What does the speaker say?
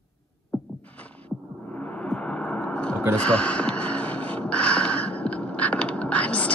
Ok, let's go.